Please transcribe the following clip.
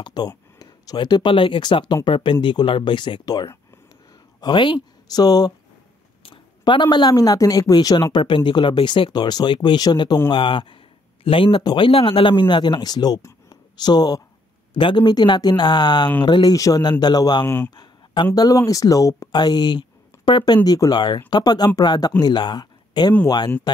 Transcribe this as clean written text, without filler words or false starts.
Sakto. So, ito pala yung eksaktong perpendicular bisector. Okay? So, para malaman natin ang equation ng perpendicular bisector, so equation nitong line na to, kailangan alamin natin ang slope. So, gagamitin natin ang relation ng dalawang slope ay perpendicular kapag ang product nila M1